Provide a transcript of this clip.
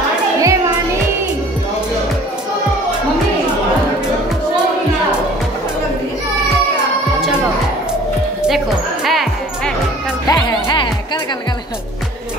हे वाणी mummy चलो देखो है कल कल कल कल।